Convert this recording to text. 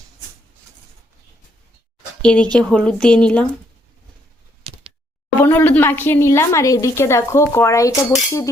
এদিকে হলুদ দিয়ে নিলাম, লবণ হলুদ মাখিয়ে নিলাম। আর এদিকে দেখো কড়াইটা বসিয়ে।